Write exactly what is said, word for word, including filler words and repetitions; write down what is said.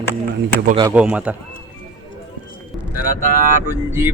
आणि हे बघा गोमाता. तर आता रुंजी.